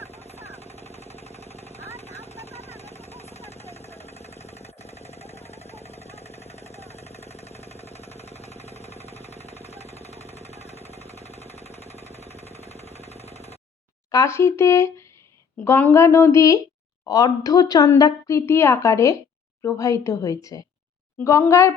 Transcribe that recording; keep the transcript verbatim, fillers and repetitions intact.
কাশীতে গঙ্গা নদী অর্ধচন্দ্রাকৃতি আকারে প্রবাহিত হয়েছে। গঙ্গার।